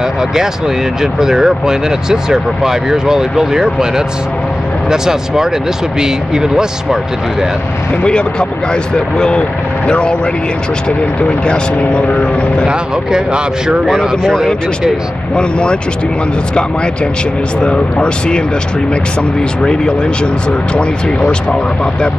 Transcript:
A gasoline engine for their airplane, then it sits there for 5 years while they build the airplane. That's not smart, and this would be even less smart to do that. And we have a couple guys that they're already interested in doing gasoline motor things. Ah, okay. I'm sure. One of the more interesting ones that's got my attention is the RC industry makes some of these radial engines that are 23 horsepower, about that.